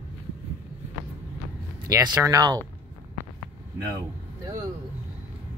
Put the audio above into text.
Yes or no? No. No.